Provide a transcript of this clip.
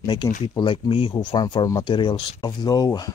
making people like me who farm for materials of low